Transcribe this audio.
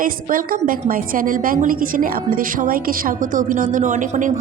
Welcome back my channel Bengali কিচেনে আপনাদের সবাইকে স্বাগত, অভিনন্দন ও অনেক অনেক।